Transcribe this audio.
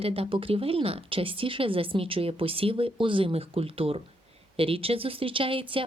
Гряда покрівельна частіше засмічує посіви озимих культур, рідше зустрічається.